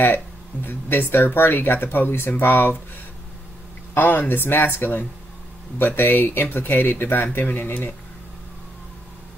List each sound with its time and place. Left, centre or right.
0.7 s speech: left
3.9 s speech: left